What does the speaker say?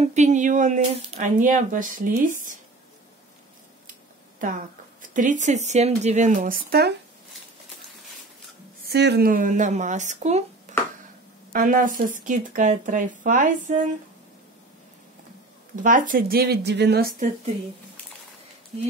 Шампиньоны, они обошлись так, в 37,90. Сырную намазку. Она со скидкой от Райффайзен 29,93.